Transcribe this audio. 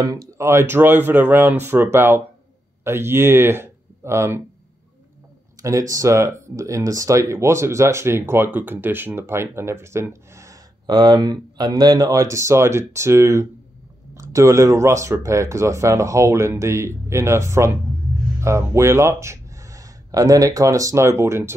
I drove it around for about a year, and it's in the state it was. It was actually in quite good condition, the paint and everything. And then I decided to do a little rust repair because I found a hole in the inner front wheel arch, and then it kind of snowballed into